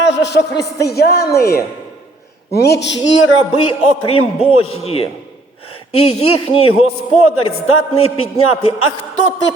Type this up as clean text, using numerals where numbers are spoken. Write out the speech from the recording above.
Каже, що християни нічиї раби, окрім Божії. І їхній господар здатний підняти. А хто ти?